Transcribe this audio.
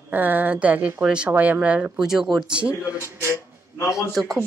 তো এক এক করে সবাই আমরা পুজো করছি। তো খুব।